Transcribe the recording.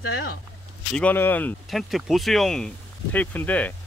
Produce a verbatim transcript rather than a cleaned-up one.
이거는 텐트 보수용 테이프인데.